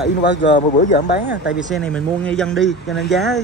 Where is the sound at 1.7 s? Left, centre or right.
Centre.